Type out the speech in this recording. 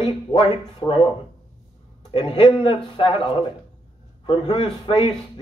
White throne, and him that sat on it, from whose face